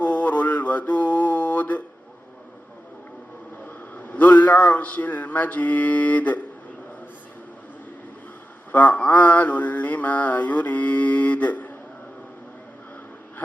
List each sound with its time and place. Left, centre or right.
0.0 s mantra: centre
3.9 s mantra: left
8.7 s mantra: left